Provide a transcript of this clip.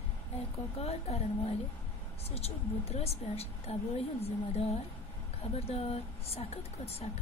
اے کۄکار کرن والہِ، ژٕ چھُکھ بُترس پٮ۪ٹھ تبٲہی ہُنٛد ذِمہٕ دار۔ خبردار، سخت کھۄتہٕ سخت۔